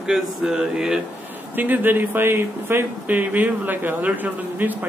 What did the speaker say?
Because thing is that if I behave like other children, it means my